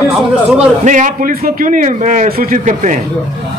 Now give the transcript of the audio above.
नहीं, आप पुलिस को क्यों नहीं सूचित करते हैं?